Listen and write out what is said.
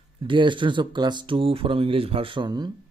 Dear students of class 2 from English version,